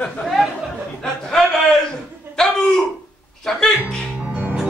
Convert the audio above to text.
La très belle Tamou Chamik.